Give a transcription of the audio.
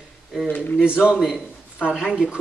نظام فرهنگ.